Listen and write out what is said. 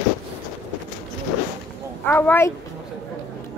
Alright.